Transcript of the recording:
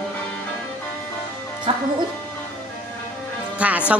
Khắp mũi. Thả xong.